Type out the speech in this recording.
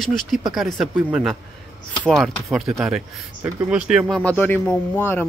Nu știi pe care să pui mâna. Foarte, foarte tare. Dacă mă știe mama, doar mă omoară.